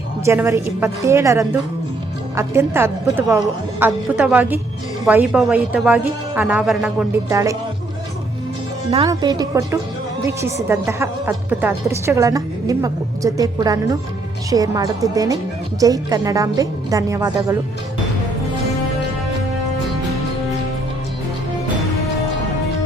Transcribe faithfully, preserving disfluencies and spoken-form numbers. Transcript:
ಜನವರಿ ಇಪ್ಪತ್ತೇಳರಂದು ಅತ್ಯಂತ ಅದ್ಭುತವ ಅದ್ಭುತವಾಗಿ ವೈಭವಯುತವಾಗಿ ಅನಾವರಣಗೊಂಡಿದ್ದಾಳೆ. ನಾನು ಭೇಟಿ ಕೊಟ್ಟು ವೀಕ್ಷಿಸಿದಂತಹ ಅದ್ಭುತ ದೃಶ್ಯಗಳನ್ನು ನಿಮ್ಮ ಜೊತೆ ಕೂಡ ಶೇರ್ ಮಾಡುತ್ತಿದ್ದೇನೆ. ಜೈ ಕನ್ನಡಾಂಬೆ. ಧನ್ಯವಾದಗಳು.